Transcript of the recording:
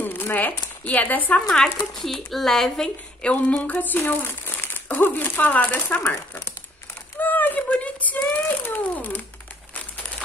Né? E é dessa marca aqui, Leven. Eu nunca tinha ouvido falar dessa marca. Ai, que bonitinho!